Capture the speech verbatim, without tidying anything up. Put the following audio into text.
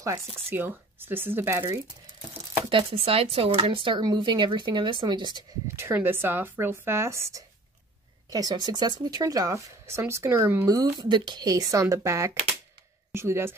Plastic seal. So this is the battery. Put that to the side. So we're gonna start removing everything on this. Let me just turn this off real fast. Okay, so I've successfully turned it off. So I'm just gonna remove the case on the back. Usually does.